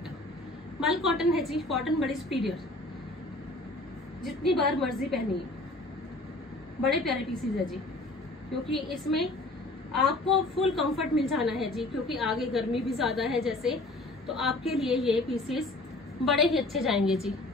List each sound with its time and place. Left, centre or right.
0.7 s a woman's voice: centre
4.2 s a woman's voice: centre
6.8 s a woman's voice: centre
8.7 s a woman's voice: centre